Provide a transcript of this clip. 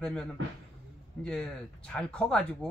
그러면은 이제 잘 커가지고.